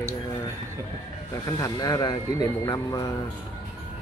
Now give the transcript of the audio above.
Khánh thành ra kỷ niệm một năm.